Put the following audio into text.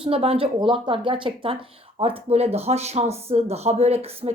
Bence oğlaklar gerçekten artık böyle daha şanslı, daha böyle kısmet.